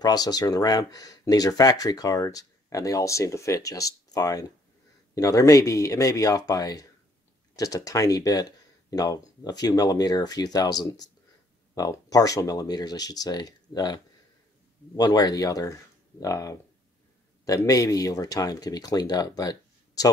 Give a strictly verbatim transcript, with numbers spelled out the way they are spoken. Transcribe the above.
Processor and the RAM. And these are factory cards, and they all seem to fit just fine. You know, there may be, it may be off by just a tiny bit, you know, a few millimeter, a few thousand, well, partial millimeters, I should say, uh, one way or the other, uh, that maybe over time can be cleaned up. But so